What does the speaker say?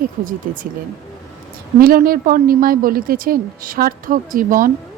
খুঁজিতেছিলেন। মিলনের পর নিমাই বলিতেছেন, সার্থক জীবন।